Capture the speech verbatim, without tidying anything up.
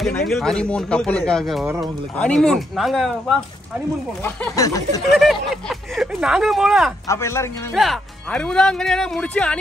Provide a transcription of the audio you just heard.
Honeymoon கப்பலுக்காக வர்றவங்களுக்கு honeymoon நாங்க வா ஹனிமூன் போனோம். நாங்களும் போலாம். அப்ப எல்லாரும் இங்க இல்ல, அறுபதாம் கல்யாணம் முடிச்சு.